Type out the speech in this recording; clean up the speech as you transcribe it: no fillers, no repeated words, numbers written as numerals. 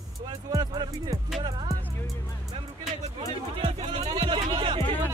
सुवर्ण सुवर्ण सुवर्ण पीछे, सुवर्ण मैम रुके ना एक बार पीछे पीछे।